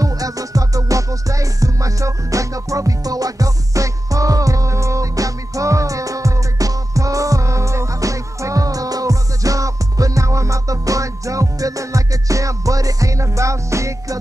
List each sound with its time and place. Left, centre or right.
0.0 s music: right